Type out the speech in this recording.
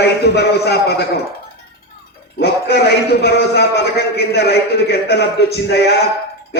రైతు భరోసా పథకం, ఒక్క రైతు భరోసా పథకం కింద రైతులకు ఎంత లబ్ధి వచ్చిందయ్యా?